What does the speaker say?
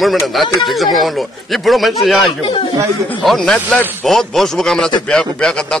नाति ठिक छ म लो। यी बुढो मान्छे यहाँ आइयो। और नातिलाई बहुत बहुत शुभकामना छ बिहाको। बिहा गर्दा।